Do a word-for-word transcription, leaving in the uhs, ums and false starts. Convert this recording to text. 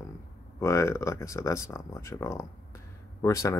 But like I said, that's not much at all. We're sending.